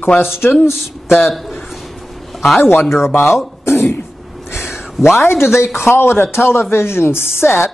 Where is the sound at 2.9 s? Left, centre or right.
Left.